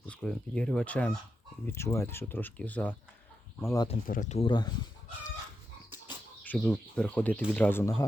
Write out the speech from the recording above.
Пусковим підігрівачем. Відчуваєте, що трошки замала температура, щоб переходити відразу на газ.